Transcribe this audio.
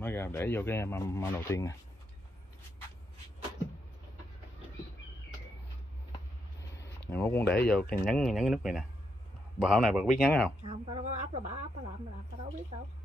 Nó ra để vô cái mâm đầu tiên nè. Này mốt muốn để vô cái nhấn cái nút này nè. Bà hôm này bà biết nhấn không? Không, tao đâu có ấp đâu, bà ấp bà làm tao đâu biết đâu.